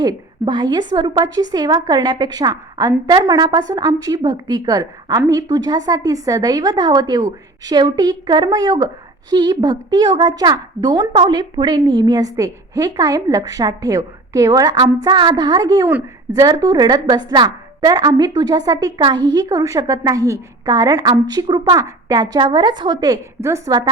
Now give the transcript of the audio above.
बाह्य स्वरूपाची सेवा करण्यापेक्षा अंतर्मनापासून आमची भक्ती कर. आम्ही तुझ्यासाठी सदैव धावत येऊ. शेवटी कर्मयोग ही भक्तियोगाच्या दोन पावले पुढे नेहमी असते, हे कायम लक्षात ठेव. केवळ आमचा आधार घेऊन जर तू रडत बसला तर आम्ही तुझ्यासाठी काहीही करू शकत नाही, कारण आमची कृपा त्याच्यावरच होते जो स्वतः.